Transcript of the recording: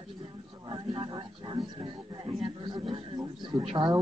The child.